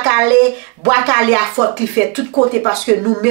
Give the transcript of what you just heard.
Kale, bwa kale a fòk li fèt tout kote paske nou menm.